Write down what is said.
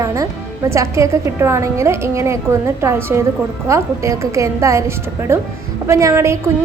അപ്പോൾ ചക്കയൊക്കെ കിട്ടുവാണെങ്കിൽ ഇങ്ങനെയൊക്കെ ഒന്ന് ട്രൈ ചെയ്ത് കൊടുക്കുക, കുട്ടികൾക്കൊക്കെ എന്തായാലും ഇഷ്ടപ്പെടും. അപ്പോൾ ഞങ്ങളുടെ ഈ കുഞ്ഞു